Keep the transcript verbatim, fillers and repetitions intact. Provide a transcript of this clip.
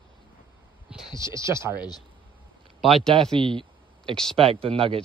It's, it's just how it is. But I definitely expect the Nuggets.